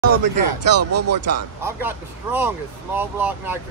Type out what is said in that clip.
Tell them again. Tell them one more time. I've got the strongest small block nitrous.